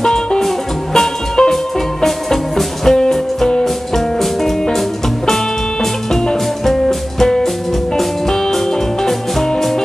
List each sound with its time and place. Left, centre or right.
0.0 s music: centre
6.6 s music: centre
9.0 s music: centre